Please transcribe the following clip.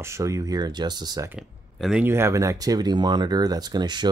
I'll show you here in just a second. And then you have an activity monitor that's going to show